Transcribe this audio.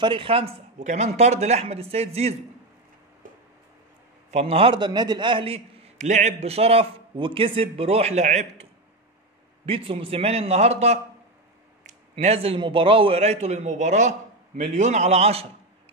فرق 5، وكمان طرد لأحمد السيد زيزو. فالنهارده النادي الأهلي لعب بشرف وكسب بروح لعيبته. بيتسو موسيماني النهارده نازل المباراة وقرايته للمباراة مليون على 10.